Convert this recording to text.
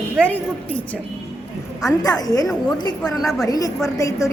Very good teacher ಅಂತ. ಏನು ಓದ್ಲಿಕ್ಕೆ ಬರಲ್ಲ, ಬರೀಲಿಕ್ಕೆ ಬರದೇ ಇದ್ದವ್ರಿಗೆ.